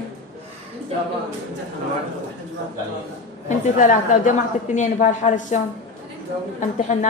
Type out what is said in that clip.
انتوا ثلاثة وجمعت الاثنين بهالحالة شلون؟ امتحن.